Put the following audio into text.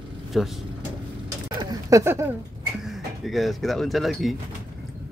Jos. Oke guys, kita uncal lagi.